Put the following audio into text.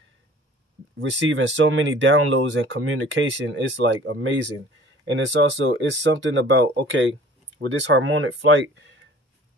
Receiving so many downloads and communication, it's like amazing. And it's also, it's something about, okay, with this harmonic flight,